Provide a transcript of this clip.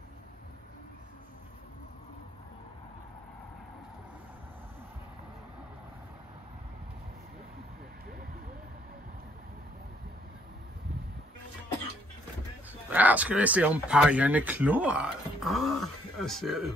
Där ska vi se om pajen är klar. Ah, jag ser.